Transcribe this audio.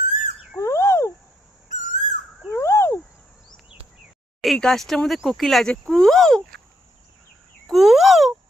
কু কু। এই গাছটার মধ্যে কোকিল আছে। কু কু।